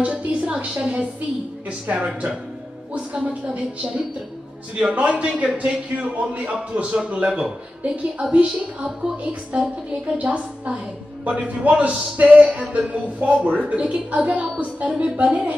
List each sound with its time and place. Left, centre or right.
0.0 s a woman's voice: right